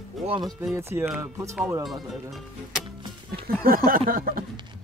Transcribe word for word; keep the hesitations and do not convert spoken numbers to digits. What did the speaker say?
Oh, was bin ich jetzt hier? Putzfrau oder was, Alter?